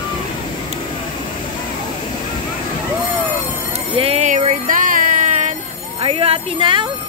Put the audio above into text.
Yay, we're done! Are you happy now?